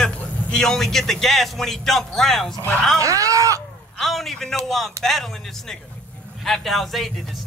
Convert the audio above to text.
He only get the gas when he dump rounds, but I don't even know why I'm battling this nigga after how Zay did this.